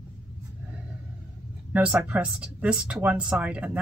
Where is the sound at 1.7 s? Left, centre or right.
Centre.